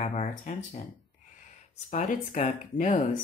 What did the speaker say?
Grab our attention. Spotted Skunk knows